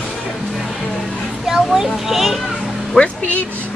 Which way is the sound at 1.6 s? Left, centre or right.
Centre.